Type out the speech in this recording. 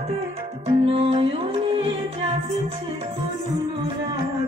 নয়নে জাগিছে করুণ রাগ।